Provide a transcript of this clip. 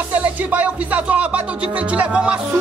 Seletiva, eu fiz a zorra, bateu de frente, levou uma surra.